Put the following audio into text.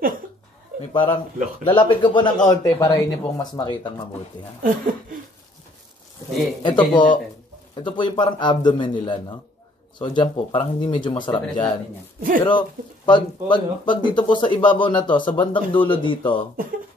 May parang, lalapit ko po ng kaunti para inyo pong mas makitang mabuti, ha? Ito Sige, ganyan po, natin. Ito po yung parang abdomen nila, no? So, dyan po, parang hindi medyo masarap dyan. Separate natin yan. Pero, pag dito po sa ibabaw na to, sa bandang dulo dito,